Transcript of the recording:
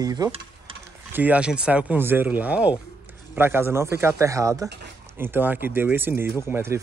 Nível que a gente saiu com zero lá, ó, pra casa não ficar aterrada. Então aqui deu esse nível com 1,20 m.